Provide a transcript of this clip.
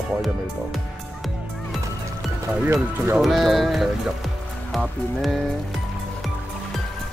海嘅味道。啊！呢個仲有艇入。下邊咧。